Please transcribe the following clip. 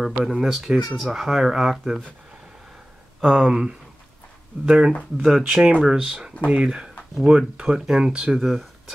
But in this case it's a higher octave. The chambers need wood put into the